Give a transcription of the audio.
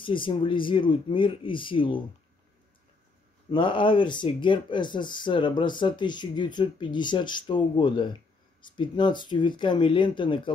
Символизируют мир и силу. На аверсе герб СССР образца 1956 года с 15 витками ленты на